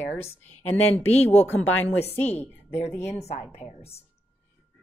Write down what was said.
And then B will combine with C. They're the inside pairs.